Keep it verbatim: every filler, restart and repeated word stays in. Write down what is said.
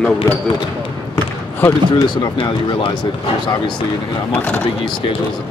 Know we got to do. You've been through this enough now that you realize that there's obviously in a month of the Big East schedule is